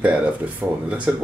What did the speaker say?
Of the phone. And I said,